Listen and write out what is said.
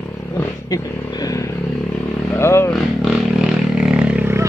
Oh.